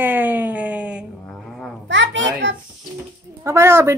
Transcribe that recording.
Wow. Nice. Papa,